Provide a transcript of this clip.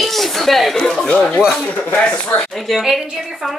Oh, what? Thank you. Aiden, do you have your phone?